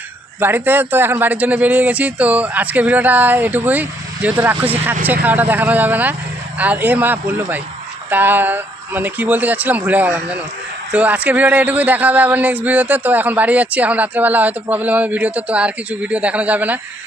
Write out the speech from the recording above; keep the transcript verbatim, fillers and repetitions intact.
বাড়িতে। তো এখন বাড়ির জন্য বেরিয়ে গেছি। তো আজকে ভিডিওটা এটুকুই, যেহেতু রাক্ষসী খাচ্ছে, খাওয়াটা দেখানো যাবে না। আর এ মা বললো ভাই, তা মানে কি বলতে চাচ্ছিলাম ভুলে গেলাম জানো। তো আজকে ভিডিওটা এটুকুই, দেখা হবে আবার নেক্সট ভিডিওতে। তো এখন বাড়ি যাচ্ছি, এখন রাত্রেবেলা হয়তো প্রবলেম হবে ভিডিওতে, তো আর কিছু ভিডিও দেখানো যাবে না।